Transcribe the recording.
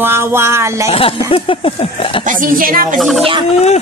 Wawalay na. Pasensya na, pasensya.